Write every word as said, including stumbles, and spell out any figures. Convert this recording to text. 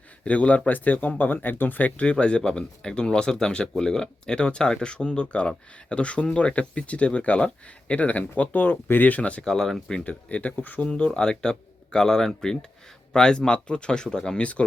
Regular price থেকে কম পাবেন, একদম ফ্যাক্টরি প্রাইসে পাবেন, একদম লসের দাম হিসাব করলে এগুলো। এটা হচ্ছে আরেকটা সুন্দর কালার, এত সুন্দর একটা পিচি টাইপের কালার। এটা দেখেন কত ভেরিয়েশন আছে কালার অ্যান্ড প্রিন্টের। এটা খুব সুন্দর আরেকটা colour and print, price মাত্র ছয়শো টাকা, মিস করবেন।